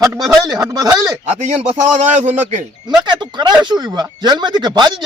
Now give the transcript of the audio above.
હટ બધાઈ લે, હટ બધાઈ લે. આ તો અહીંયા બસાવા જ આવ્યો છું નકે. નકે તું કરાય શું ઈવા જેલમાંથી કે ભાજી?